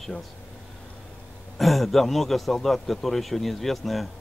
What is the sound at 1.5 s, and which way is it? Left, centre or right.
Speech, centre.